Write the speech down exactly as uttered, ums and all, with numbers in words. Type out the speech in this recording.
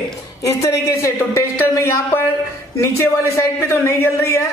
इस तरीके से। तो टेस्टर में यहाँ पर नीचे वाले साइड पे तो नहीं जल रही है।